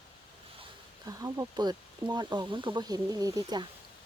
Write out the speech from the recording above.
ถ้าเฮาบ่เปิดมอดออกมันก็บ่เห็นอีหลีเด้จ้ะ